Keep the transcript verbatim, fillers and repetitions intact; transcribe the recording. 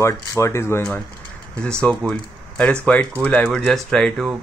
What, what is going on? This is so cool. That is quite cool. I would just try to.